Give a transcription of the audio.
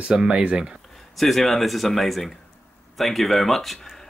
It's amazing. Seriously, man, this is amazing. Thank you very much.